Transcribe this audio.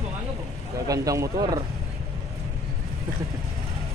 Gagandang motor.